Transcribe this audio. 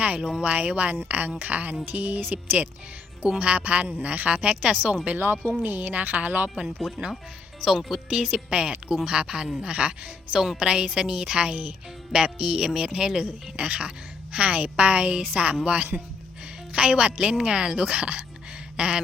ถ่ายลงไว้วันอังคารที่ 17 กุมภาพันธ์นะคะ แพ็คจะส่งเป็นรอบพรุ่งนี้นะคะ รอบวันพุธเนาะส่งพุธที่ 18 กุมภาพันธ์นะคะ ส่งไปรษณีย์ไทยแบบ EMS ให้เลยนะคะ หายไป 3 วัน ไข้หวัดเล่นงานลูกค่ะ นะคะ